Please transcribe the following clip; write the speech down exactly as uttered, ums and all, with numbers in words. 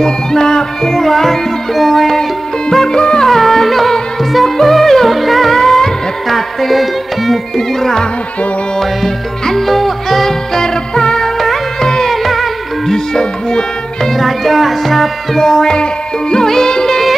Na pulang poe. Bako anu sepuluh kan. Eta teh nu kurang poe. Anu eker pangantenan. Disebut raja sapoe. Nu.